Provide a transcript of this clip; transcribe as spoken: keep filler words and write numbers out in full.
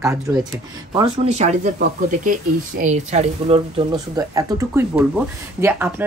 কাজ রয়েছে। পরশমণি শাড়িদের পক্ষ থেকে এই শাড়িগুলোর জন্য শুধু এতটুকুই বলবো যে আপনার।